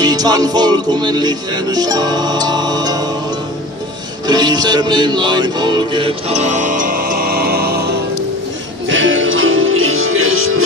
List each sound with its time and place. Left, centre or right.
0.0 s music: centre
4.3 s music: centre; by 7.9 s right
8.8 s music: right